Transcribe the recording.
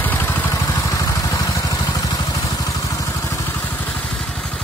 (no speech)